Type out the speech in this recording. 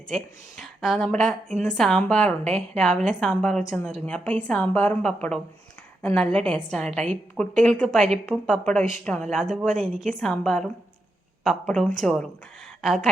നമ്മുടെ ഇന്ന് സാമ്പാറുണ്ടേ, രാവിലെ സാമ്പാർ വെച്ചെന്ന് പറഞ്ഞു. അപ്പോൾ ഈ സാമ്പാറും പപ്പടവും നല്ല ടേസ്റ്റാണ് കേട്ടോ. ഈ കുട്ടികൾക്ക് പരിപ്പും പപ്പടവും ഇഷ്ടമാണല്ലോ, അതുപോലെ എനിക്ക് സാമ്പാറും പപ്പടവും ചോറും.